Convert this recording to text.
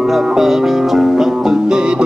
La Barbie tient de.